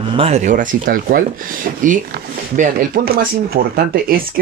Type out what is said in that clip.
Madre, ahora sí tal cual. Y vean, el punto más importante es que